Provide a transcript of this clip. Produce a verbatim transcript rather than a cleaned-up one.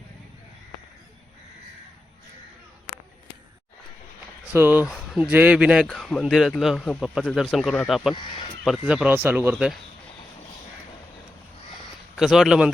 So जय विनायक मंदिरातलं बाप्पाचं दर्शन करून आता आपण परतीचा प्रवास चालू करतो आहे. कसं वाटलं मंदिर?